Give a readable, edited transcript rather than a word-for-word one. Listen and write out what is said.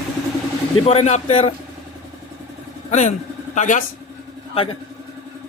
Before and after. Ano yun? Tagas? Tagas.